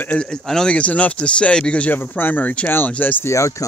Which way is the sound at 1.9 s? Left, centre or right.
Left.